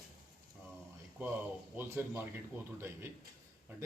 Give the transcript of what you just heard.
ఎక్కువ హోల్సేల్ మార్కెట్కి పోతుంటాయి ఇవి. అంటే.